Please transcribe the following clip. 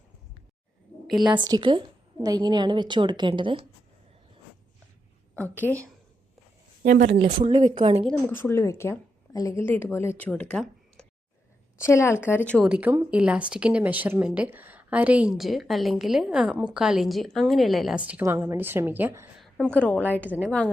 Elastic ഇങ്ങനെയാണ് വെച്ച് കൊടുക്കേണ്ടത്. ഓക്കെ, ഞാൻ പറഞ്ഞില്ലേ ഫുള്ള് വെക്കുവാണെങ്കിൽ നമുക്ക് ഫുള്ള് വെക്കാം, അല്ലെങ്കിൽ ഇതുപോലെ വെച്ച് കൊടുക്കാം. ചില ആൾക്കാർ ചോദിക്കും ഇലാസ്റ്റിക്കിന്റെ മെഷർമെൻറ്റ് 1/2 ഇഞ്ച് അല്ലെങ്കിൽ 3/4 ഇഞ്ച് അങ്ങനെയുള്ള ഇലാസ്റ്റിക് വാങ്ങാൻ വേണ്ടി ശ്രമിക്കുക. നമുക്ക് റോളായിട്ട് തന്നെ വാങ്ങാൻ.